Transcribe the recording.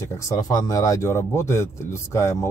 Как сарафанное радио работает, людская.